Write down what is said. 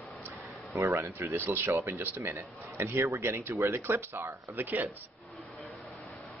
And we're running through this. It'll show up in just a minute. And here we're getting to where the clips are of the kids.